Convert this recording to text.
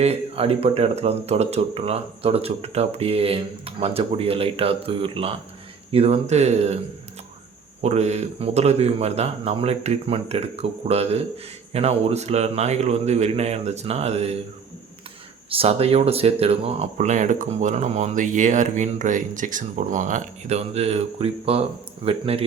அடிப்பட்ட இடத்துல வந்து தொடச்சி விட்டுறலாம். தொடச்சி விட்டுட்டு அப்படியே மஞ்சள் பொடியை லைட்டாக தூவி விடலாம். இது வந்து ஒரு முதலுதவி மாதிரி தான். நம்மளே ட்ரீட்மெண்ட் எடுக்கக்கூடாது. ஏன்னா ஒரு சில நாய்கள் வந்து வெறி நாயாக இருந்துச்சுன்னா அது சதையோடு சேர்த்து எடுக்கும். அப்படிலாம் எடுக்கும்போதெல்லாம் நம்ம வந்து ஏஆர்வின்ற இன்ஜெக்ஷன் போடுவாங்க. இதை வந்து குறிப்பாக வெட்டினரி.